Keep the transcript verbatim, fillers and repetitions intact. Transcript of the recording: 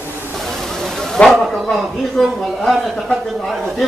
بارك الله فيكم. والآن يتقدم العائلتين.